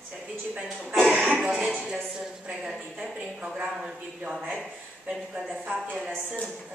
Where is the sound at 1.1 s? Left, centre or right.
Centre.